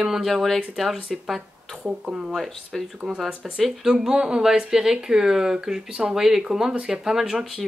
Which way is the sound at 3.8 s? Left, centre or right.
Centre.